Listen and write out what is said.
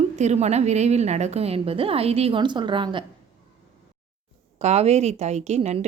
திருமணம் விரைவில் நடக்கும் என்பது ஐதீகம்னு சொல்கிறாங்க. காவேரி தாய்க்கு நன்றி.